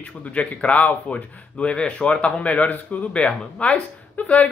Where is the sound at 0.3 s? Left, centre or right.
Left.